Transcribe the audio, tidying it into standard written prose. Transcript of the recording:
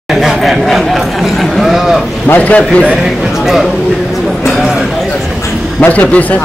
Master please, master please sir.